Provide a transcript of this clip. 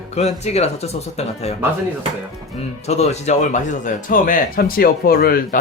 그건 찌개라서 어쩔 수 없었던 것 같아요. 맛은 있었어요. 저도 진짜 오늘 맛있었어요. 처음에 참치 어포를.